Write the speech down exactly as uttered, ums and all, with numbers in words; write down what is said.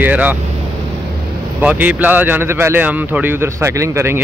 ये रहा। बाकी प्लाजा जाने से पहले हम थोड़ी उधर साइकिलिंग करेंगे।